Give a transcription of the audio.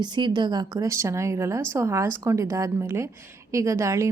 ಬಿಸಿ ಇದ್ದಾಗ ಹಾಕಿದ್ರೆ ಅಷ್ಟು ಚೆನ್ನಾಗಿರಲ್ಲ. ಸೊ ಹಾಸ್ಕೊಂಡಿದ್ದಾದಮೇಲೆ ಈಗ.